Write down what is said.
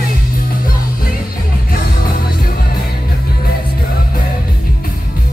Complete. Come on,